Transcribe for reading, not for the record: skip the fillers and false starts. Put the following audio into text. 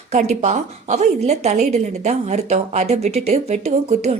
கண்டிப்பா அவ இதுல தலையிடலன்னு தான் அர்த்தம். அதை விட்டுட்டு வெட்டுவோம் குத்துவோம்.